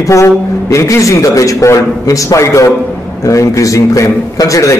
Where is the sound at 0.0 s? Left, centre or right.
Left.